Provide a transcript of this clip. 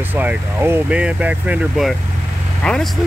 It's like an old man back fender, but honestly,